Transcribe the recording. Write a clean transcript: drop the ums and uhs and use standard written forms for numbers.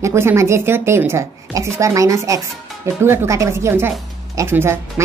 यहाँ क्वेसनमा जे थियो त्यही हुन्छ, x square minus x, यो 2 र 2 काटेपछि के हुन्छ? एक्स हुन्छ।